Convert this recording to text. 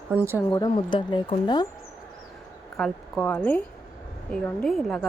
కొంచెం కూడా ముద్ద లేకుండా కలుపుకోవాలి. ఇగోండి, ఇలా.